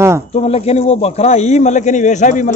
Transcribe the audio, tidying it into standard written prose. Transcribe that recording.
तो मतलब कि नहीं वो बकरा ही मतलब कि नहीं वैसा भी।